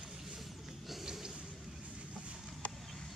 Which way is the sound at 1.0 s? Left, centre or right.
Centre.